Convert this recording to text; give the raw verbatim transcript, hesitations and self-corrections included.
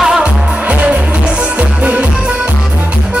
Het wist ik niet.